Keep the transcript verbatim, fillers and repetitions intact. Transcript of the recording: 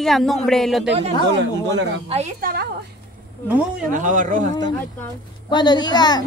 Diga nombre, los de... Un dólar, un dólar. Ahí está abajo. No, ya no. La java roja está. Cuando diga...